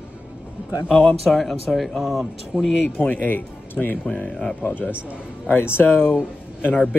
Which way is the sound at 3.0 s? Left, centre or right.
Left.